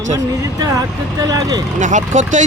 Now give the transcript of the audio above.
আমার নিজের তো হাত করতে লাগে। মানে হাত খরচাই।